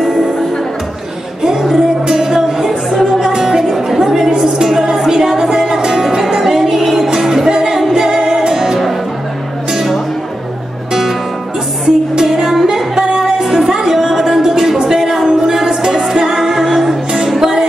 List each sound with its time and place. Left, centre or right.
1.4 s music: centre
4.6 s music: centre
6.0 s music: centre
12.2 s music: centre